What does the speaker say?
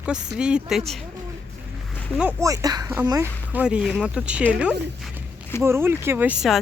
Світить. Ну ой, а ми хворіємо. Тут ще люди, бурульки висять.